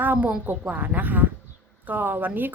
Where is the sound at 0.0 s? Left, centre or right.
Centre.